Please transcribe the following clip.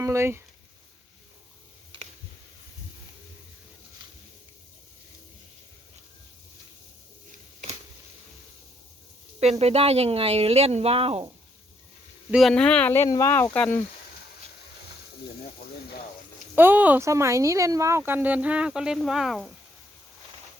เลย เป็นไปได้ยังไงเล่นว่าว เดือน 5เล่นว่าวกัน เรียนเนี่ยเขาเล่นว่าว โอ้ สมัยนี้เล่นว่าวกันเดือน 5ก็เล่นว่าว